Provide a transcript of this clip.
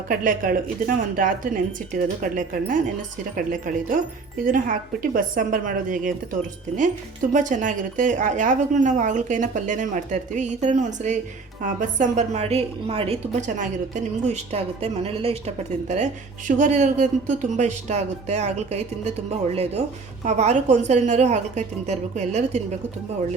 ಕಡಲೆಕಾಳು ಇದನ್ನು ಒಂದು ರಾತ್ರಿ ನೆನೆಸಿಟ್ಟಿರೋದು ಕಡಲೆಕಾಳನ್ನ, ನೆನೆಸಿರೋ ಕಡಲೆಕಾಳು ಇದು. ಇದನ್ನು ಹಾಕ್ಬಿಟ್ಟು ಬಸ್ ಸಾಂಬಾರು ಮಾಡೋದು ಹೇಗೆ ಅಂತ ತೋರಿಸ್ತೀನಿ. ತುಂಬ ಚೆನ್ನಾಗಿರುತ್ತೆ. ಯಾವಾಗಲೂ ನಾವು ಹಾಗಲಕಾಯಿನ ಪಲ್ಯನೇ ಮಾಡ್ತಾಯಿರ್ತೀವಿ. ಈ ಥರನೂ ಒಂದ್ಸರಿ ಬಸ್ ಸಾಂಬಾರು ಮಾಡಿ ಮಾಡಿ ತುಂಬ ಚೆನ್ನಾಗಿರುತ್ತೆ. ನಿಮಗೂ ಇಷ್ಟ ಆಗುತ್ತೆ. ಮನೇಲೆಲ್ಲ ಇಷ್ಟಪಟ್ಟು ತಿಂತಾರೆ. ಶುಗರ್ ಇರೋರ್ಗಂತೂ ತುಂಬ ಇಷ್ಟ ಆಗುತ್ತೆ. ಹಾಗಲಕಾಯಿ ತಿಂದರೆ ತುಂಬ ಒಳ್ಳೆಯದು. ವಾರಕ್ಕೆ ಒಂದ್ಸರಿನಾದ್ರು ಹಾಗಲಕಾಯಿ ತಿಂತಾ ಇರಬೇಕು, ಎಲ್ಲರೂ ತಿನ್ನಬೇಕು, ತುಂಬ ಒಳ್ಳೆಯದು.